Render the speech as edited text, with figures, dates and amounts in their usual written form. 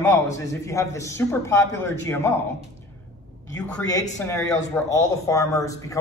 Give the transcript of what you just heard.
GMOs is if you have this super popular GMO, you create scenarios where all the farmers become